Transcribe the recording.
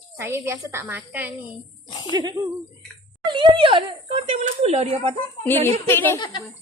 Saya biasa tak makan ni. Dia konten mula-mula dia apa tu? Ni repeat ni.